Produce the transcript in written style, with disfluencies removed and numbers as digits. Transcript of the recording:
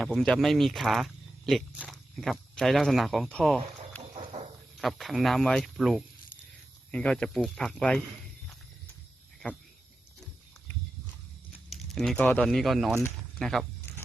ผมจะไม่มีขาเหล็กนะครับ ใช้ลักษณะของท่อ ครับขังน้ำไว้ปลูก นี่ก็จะปลูกผักไว้ นะครับ อันนี้ก็ตอนนี้ก็นอนนะครับ